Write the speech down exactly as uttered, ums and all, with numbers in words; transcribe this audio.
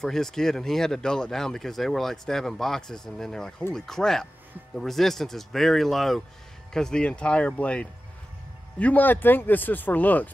For his kid, and he had to dull it down because they were like stabbing boxes, and then they're like, holy crap, the resistance is very low because the entire blade. You might think this is for looks.